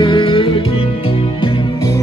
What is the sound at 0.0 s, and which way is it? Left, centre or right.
Music, centre.